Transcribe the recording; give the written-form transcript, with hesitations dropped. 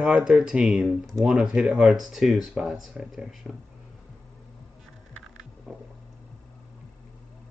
Hard 13. One of Hit It Hard's two spots right there. So.